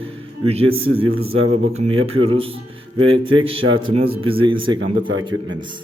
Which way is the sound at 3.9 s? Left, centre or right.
Right.